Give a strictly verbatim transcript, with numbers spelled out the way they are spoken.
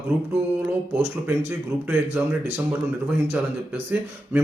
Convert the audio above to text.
Group టూలో పోస్టులు పెంచి గ్రూప్ టూ ఎగ్జామ్ని డిసెంబర్లో నిర్వహించాలని చెప్పేసి మేము.